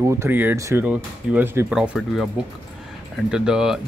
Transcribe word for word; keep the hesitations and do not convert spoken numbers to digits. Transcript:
Two three eight zero U S D profit we have booked. And the